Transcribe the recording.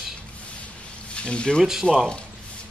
And do it slow.